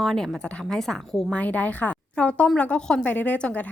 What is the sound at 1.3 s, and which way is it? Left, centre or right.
A woman's voice, left.